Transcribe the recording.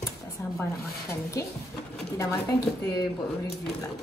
Tak sabar nak makan, okay? Kita dah makan, kita buat review pula.